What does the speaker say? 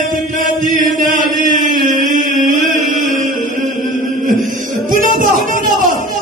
مدینه‌نی. بونا باخ، بونا باخ.